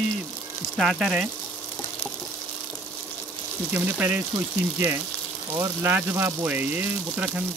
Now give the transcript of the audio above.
Starter है क्योंकि हमने पहले इसको स्टीम किया है और लाजवाब वो है। ये उत्तराखंड।